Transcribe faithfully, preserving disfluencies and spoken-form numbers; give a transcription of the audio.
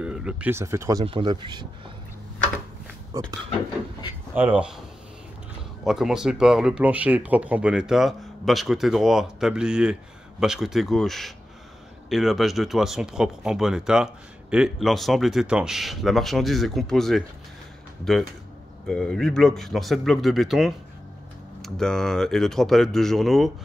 Le pied, ça fait troisième point d'appui. Hop. Alors, on va commencer par le plancher propre en bon état. Bâche côté droit, tablier, bâche côté gauche et la bâche de toit sont propres en bon état. Et l'ensemble est étanche. La marchandise est composée de euh, huit blocs, dans sept blocs de béton et de trois palettes de journaux.